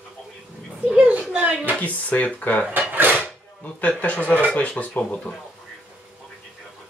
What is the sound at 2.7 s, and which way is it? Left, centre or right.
Drawer open or close, right.